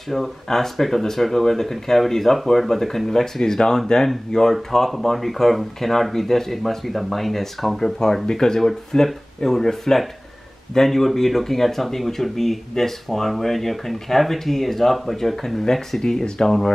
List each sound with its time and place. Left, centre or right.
0.1 s speech: centre